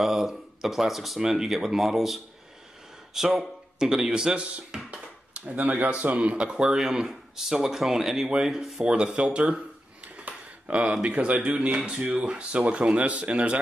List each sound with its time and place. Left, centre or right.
0.0 s speech: centre
4.9 s dishes: right
6.1 s speech: centre
8.8 s speech: centre